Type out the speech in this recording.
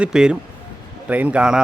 പേരും ട്രെയിൻ കാണാൻ.